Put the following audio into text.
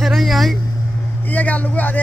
Xiran yahay, iyagaa lagu.